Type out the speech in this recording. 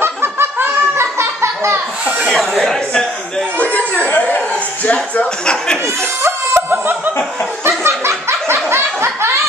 Tighten that one down. Look at your hair, it's jacked up.